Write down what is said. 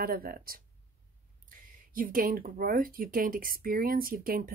Out of it. You've gained growth, you've gained experience, you've gained